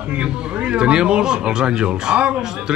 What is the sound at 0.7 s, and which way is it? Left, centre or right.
A man's voice, centre.